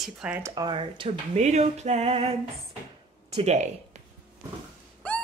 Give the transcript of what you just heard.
To plant our tomato plants today.